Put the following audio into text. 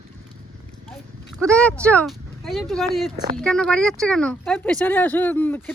কোথায় যাচ্ছ? এই একটু বাড়ি যাচ্ছি। কেন বাড়ি যাচ্ছ কেন? ওই প্রেশারে।